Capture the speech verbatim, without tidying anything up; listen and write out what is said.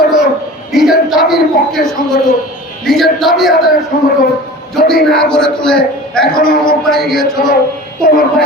সংগঠন, নিজের দাবির পক্ষে সংগঠন, নিজের দাবি আদায়ের সংগঠন যদি না গড়ে তুলে, এখনো অমুক ভাই গিয়ে চলো, তোমার ভাই।